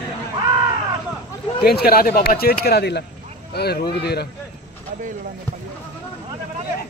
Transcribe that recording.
Change करा दे बाबा, change करा दे ला। अरे रोक दे रहा। अबे।